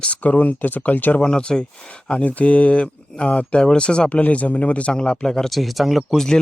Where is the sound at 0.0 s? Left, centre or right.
Left.